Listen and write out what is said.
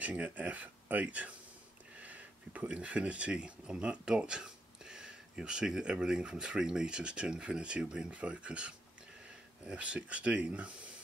At f8, if you put infinity on that dot, you'll see that everything from 3 meters to infinity will be in focus. F16.